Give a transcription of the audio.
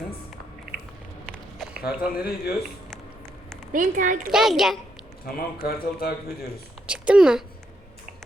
Kartal, nereye gidiyoruz? Beni takip Gel gel. Tamam, Kartal'ı takip ediyoruz. Çıktın mı?